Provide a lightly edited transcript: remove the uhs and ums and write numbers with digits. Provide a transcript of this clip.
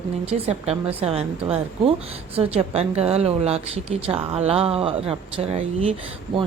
నుంచి సెప్టెంబర్ 7 వరకు. సో చెప్పాను కదా, లోలాక్షికి చాలా రప్చర్ అయ్యి.